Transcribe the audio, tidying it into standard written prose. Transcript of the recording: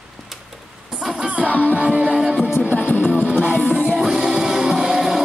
Somebody better put you back in your place.